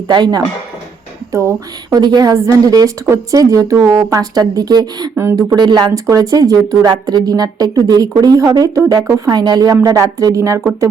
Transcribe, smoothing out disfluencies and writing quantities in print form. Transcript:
তাই না? তো ওদিকে হাজব্যান্ড রেস্ট করছে, যেহেতু ও 5টার দিকে দুপুরের লাঞ্চ করেছে, যেহেতু রাত্রে ডিনারটা একটু দেরি করেই হবে। তো দেখো ফাইনালি আমরা রাত্রে ডিনার করতে